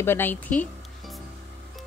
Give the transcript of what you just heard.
बनाई थी।